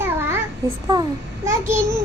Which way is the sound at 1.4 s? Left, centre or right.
Centre.